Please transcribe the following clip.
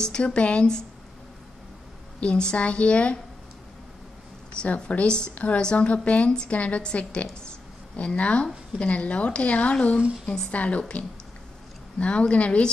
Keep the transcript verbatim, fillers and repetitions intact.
Two bands inside here. So for this horizontal band, it's gonna look like this. And now we're gonna rotate our loom and start looping. Now we're gonna reach.